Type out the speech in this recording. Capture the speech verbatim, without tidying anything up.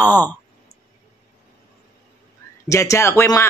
Jajal kowe.